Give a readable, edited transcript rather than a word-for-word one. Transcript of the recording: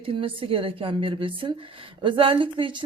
Tüketilmesi gereken bir besin. Özellikle